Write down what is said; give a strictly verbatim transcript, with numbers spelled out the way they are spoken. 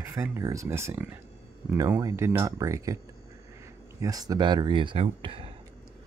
Fender is missing. No, I did not break it. Yes, the battery is out.